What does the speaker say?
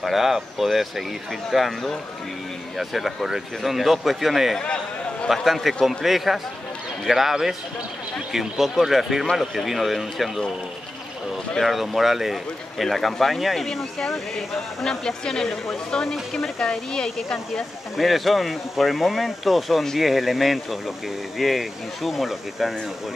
Para poder seguir filtrando y hacer las correcciones. Son dos cuestiones bastante complejas, graves, y que un poco reafirma lo que vino denunciando Gerardo Morales en la campaña. Había anunciado que una ampliación en los bolsones, ¿qué mercadería y qué cantidad se están? Mire, por el momento son 10 elementos, 10 insumos los que están en los bolsones.